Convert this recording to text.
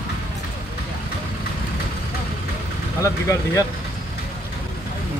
हालत बिगाड़ दी यार।